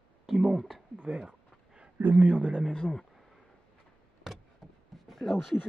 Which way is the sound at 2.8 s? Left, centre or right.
Centre.